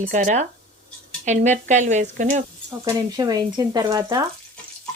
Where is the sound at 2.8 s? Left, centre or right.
Centre.